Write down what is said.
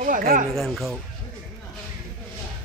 Kaimei ganv khou.